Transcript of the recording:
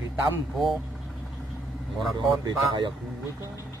Ditambok. Ora kontak. Berita kaya gue kan.